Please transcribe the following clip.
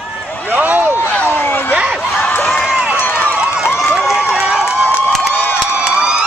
No! Oh, yes!